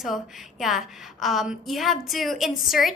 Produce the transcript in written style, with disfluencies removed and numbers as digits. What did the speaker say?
So yeah, you have to insert.